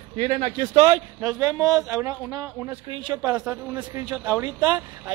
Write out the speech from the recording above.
Miren, aquí estoy. Nos vemos. A una screenshot para estar un screenshot ahorita.